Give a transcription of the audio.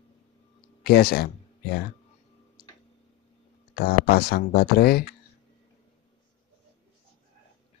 GSM ya. Kita pasang baterai.